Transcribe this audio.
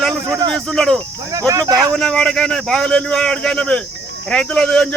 సూటి తీస్తున్నాడు. ఒడ్లు బాగున్న వాడికైనా బాగలేని వాడికైనా రైతులు ఏం.